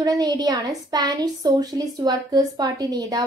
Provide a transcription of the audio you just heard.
നേടിയാണ് Spanish socialist workers party നേതാവ്.